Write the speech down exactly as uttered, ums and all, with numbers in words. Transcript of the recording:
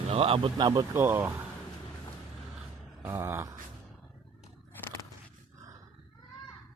No, abot na abot ko. Oh. Ah.